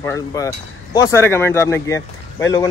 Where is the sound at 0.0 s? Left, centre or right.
Centre.